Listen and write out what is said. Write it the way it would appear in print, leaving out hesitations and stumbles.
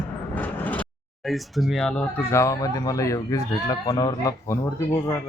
काहीच तुम्ही आलो होतो गावामध्ये, मला योगेश भेटला, कोणावरला फोनवरती बोलू राहिला.